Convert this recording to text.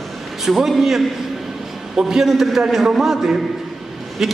Сьогодні об'єднані територіальні громади, які